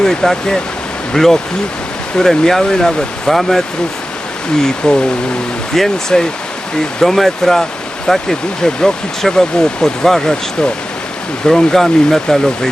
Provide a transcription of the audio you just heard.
Były takie bloki, które miały nawet 2 metrów i po więcej, i do metra. Takie duże bloki trzeba było podważać to drągami metalowymi.